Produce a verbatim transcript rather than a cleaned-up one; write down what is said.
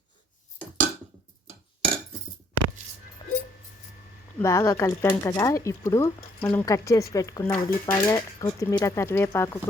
బాగా కలిపాం కదా. ఇప్పుడు మనం కట్ చేసి పెట్టుకున్న ఉల్లిపాయ, కొత్తిమీర, కరివేపాకు.